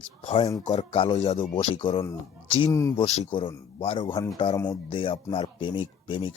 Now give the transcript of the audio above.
ভয়ঙ্কর কালো জাদু বশীকরণ, জিন বশীকরণ। 12 ঘন্টার মধ্যে আপনার প্রেমিক প্রেমিকা।